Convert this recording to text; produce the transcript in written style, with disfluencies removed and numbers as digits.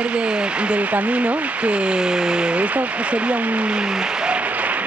Del camino, que esto sería un